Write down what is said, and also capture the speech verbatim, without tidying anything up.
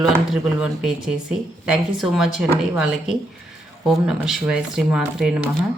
One triple one pay చేసి. Thank you so much అండి వాళ్ళకి. ఓం నమ శివాయ, శ్రీ మాత్రే నమః.